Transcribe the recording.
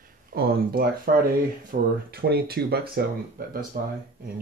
On Black Friday for 22 bucks at Best Buy, and